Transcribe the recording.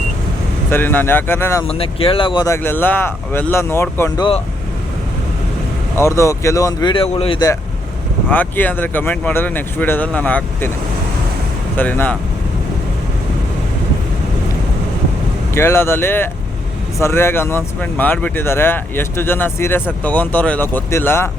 ಸರಿ, ನಾನು ಯಾಕಂದರೆ ನಾನು ಮೊನ್ನೆ ಕೇರಳಕ್ಕೆ ಹೋದಾಗಲೆಲ್ಲ ಅವೆಲ್ಲ ನೋಡಿಕೊಂಡು ಅವ್ರದ್ದು ಕೆಲವೊಂದು ವೀಡಿಯೋಗಳು ಇದೆ, ಹಾಕಿ ಅಂದರೆ ಕಮೆಂಟ್ ಮಾಡಿದ್ರೆ ನೆಕ್ಸ್ಟ್ ವೀಡಿಯೋದಲ್ಲಿ ನಾನು ಹಾಕ್ತೀನಿ, ಸರಿನಾ? ಕೇರಳದಲ್ಲಿ ಸರಿಯಾಗಿ ಅನೌನ್ಸ್ಮೆಂಟ್ ಮಾಡಿಬಿಟ್ಟಿದ್ದಾರೆ. ಎಷ್ಟು ಜನ ಸೀರಿಯಸ್ಸಾಗಿ ತೊಗೊತಾರೋ ಇಲ್ಲ ಗೊತ್ತಿಲ್ಲ.